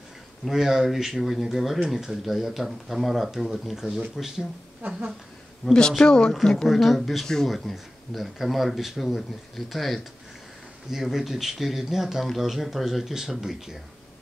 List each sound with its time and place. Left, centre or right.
0.5 s speech: centre
5.7 s speech: centre
6.7 s speech: centre